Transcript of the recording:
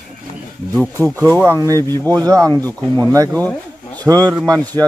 दुखुखौ आंनि बिब'जों आं दुखु मोननायखौ सोर मानसिया।